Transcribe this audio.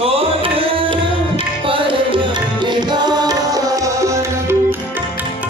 پرم ندان۔